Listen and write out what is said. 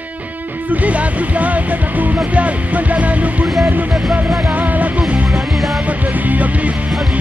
Sortida social, centre comercial, menjant en un burger només pel regal, acumulant ira per fer el videoclip. El